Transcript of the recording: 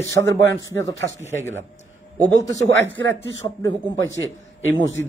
এরশাদের বয়ান শুনে তো ঠাসকি খেয়ে গেলাম। ও বলতেছে ও আজকে রাত্রি স্বপ্নে হুকুম পাইছে এই মসজিদ।